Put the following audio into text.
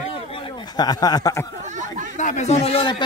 Dame solo yo le